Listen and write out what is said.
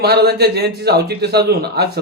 महाराजांच्या जयंतीचं औचित्य साधून आज.